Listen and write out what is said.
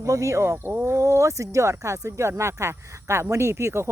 บ่มีออก โอ้ สุดยอดค่ะ สุดยอดมากค่ะ กะมื้อนี้พี่ก็ค